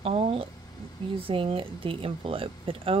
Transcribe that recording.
All using the envelope, but oh,